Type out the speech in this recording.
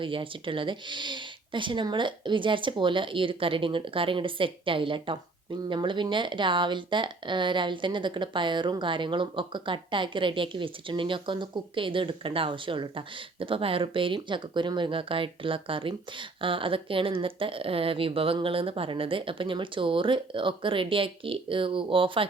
വിചാരിച്ചിട്ടുള്ളത്. പക്ഷെ നമ്മൾ വിചാരിച്ച പോലെ ഈ ഒരു കറി ഇങ്ങോട്ട് സെറ്റായില്ല കേട്ടോ. നമ്മൾ പിന്നെ രാവിലെ തന്നെ ഇതൊക്കെ പയറും കാര്യങ്ങളും ഒക്കെ കട്ടാക്കി റെഡിയാക്കി വെച്ചിട്ടുണ്ടെങ്കിൽ ഒക്കെ ഒന്ന് കുക്ക് ചെയ്ത് എടുക്കേണ്ട ആവശ്യമുള്ളൂ കേട്ടോ. ഇതിപ്പോൾ പയറുപ്പേരിയും ചക്കക്കുരും മുരിങ്ങക്കായിട്ടുള്ള കറിയും അതൊക്കെയാണ് ഇന്നത്തെ വിഭവങ്ങളെന്ന് പറയണത്. അപ്പം നമ്മൾ ചോറ് ഒക്കെ റെഡിയാക്കി ഓഫാക്കി.